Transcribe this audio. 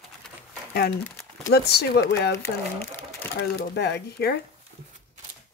And let's see what we have in our little bag here.